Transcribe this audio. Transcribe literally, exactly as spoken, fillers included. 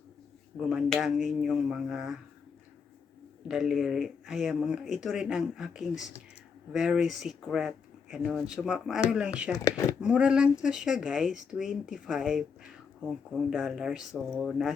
Gumanda ang inyong mga daliri. Ay, mga, ito rin ang aking very secret. Ganon. So, ma ano lang siya. Mura lang to siya, guys. twenty-five Hong Kong dollars. So, nasa